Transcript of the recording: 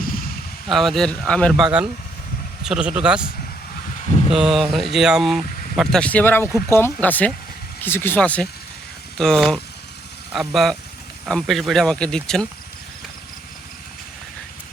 আমাদের আমের বাগান, ছোট ছোট গাছ। তো এই যে আম পাড়তে আসছি, এবার আম খুব কম গাছে, কিছু কিছু আছে। তো আব্বা আম পেড়ে পেড়ে আমাকে দিচ্ছেন।